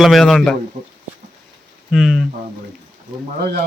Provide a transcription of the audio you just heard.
വെള്ളം വീഴുന്നുണ്ട്. കൊഴുപ്പ്. അപ്പോൾ മഴ.